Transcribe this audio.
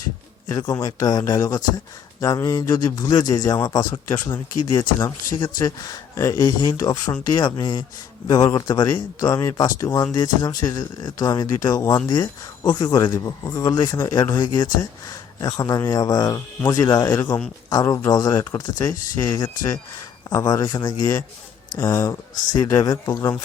এরকম একটা ডায়লগ আছে যে আমি যদি ভুলে যাই যে আমার পাসওয়ার্ডটি আসলে আমি কী দিয়েছিলাম, সেক্ষেত্রে এই হিন্ট অপশনটি আমি ব্যবহার করতে পারি। তো আমি 5টি 1 দিয়েছিলাম, সেহেতু আমি 2টা 1 দিয়ে ওকে করে দিব। ওকে করলে এখানে অ্যাড হয়ে গিয়েছে। এখন আমি আবার মজিলা এরকম আরও ব্রাউজার অ্যাড করতে চাই, সেক্ষেত্রে আবার এখানে গিয়ে সি ড্রাইভের প্রোগ্রাম।